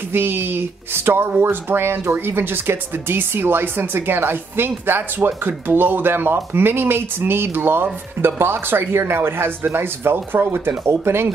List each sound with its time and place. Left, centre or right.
0.1 s speech: right